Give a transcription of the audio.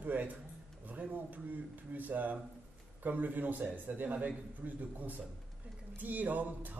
Peut être vraiment plus comme le violoncelle, c'est-à-dire avec plus de consonnes. Tirom.